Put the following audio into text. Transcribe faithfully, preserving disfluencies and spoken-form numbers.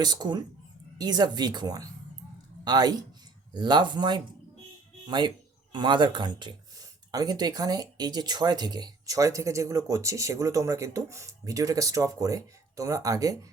School is a big one. I love my my mother country. আমি কিন্তু এখানে এই যে ছয় থেকে ছয় থেকে যেগুলো করছি, সেগুলো তোমরা কিন্তু ভিডিওটাকে স্টপ করে তোমরা আগে।